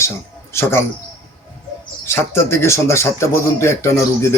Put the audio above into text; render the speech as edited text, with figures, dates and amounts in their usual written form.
সকাল 7টা থেকে সন্ধ্যা 7টা পর্যন্ত একটানা রোগী।